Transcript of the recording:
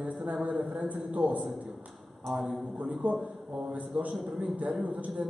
Jeste najbolja referenca ili to osetio. Ali ukoliko ste došli na prvi intervju, znači da je